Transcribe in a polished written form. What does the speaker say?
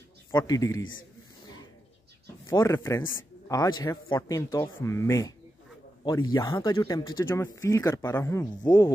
40 degrees. For reference आज है 14 of May और यहाँ का जो टेम्परेचर जो मैं फील कर पा रहा हूँ वो